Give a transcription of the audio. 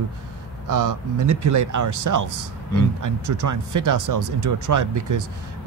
manipulate ourselves and to try and fit ourselves into a tribe, because